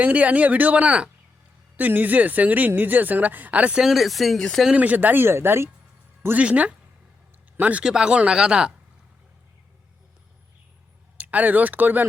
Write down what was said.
চেংড়ি আনিয়ে ভিডিও বানা না, তুই নিজে চেংড়ি, নিজে চেংড়া। আরে চেংড়ি, চেংড়ি মেশে দাঁড়িয়ে হয়, দাড়ি বুঝিস না? মানুষ কি পাগল না গাধা? আরে রোস্ট করবেন।